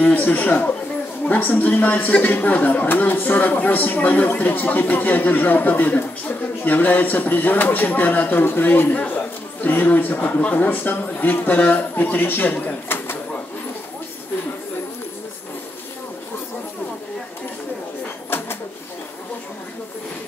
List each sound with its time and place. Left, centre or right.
0.0 s speech: left